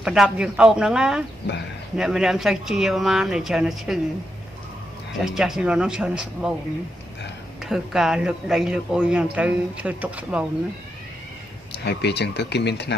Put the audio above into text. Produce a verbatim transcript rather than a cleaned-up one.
ប្រដាប់យើងហូបហ្នឹងណា បាទ អ្នកម្នាក់មិនសូវជាប្រហែលទេ ច្រើនតែឈឺ ចាស់ចាស់ជំនាន់នោះច្រើនស្បូន ធ្វើការលើកដីលើកអុយយ៉ាងទៅ ធ្វើទុកស្បូនណា។ ហើយពេលចឹងទៅគេមានថ្នាំ។